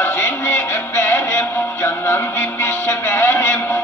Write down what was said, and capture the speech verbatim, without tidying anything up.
Seni öperim, canım gibi severim.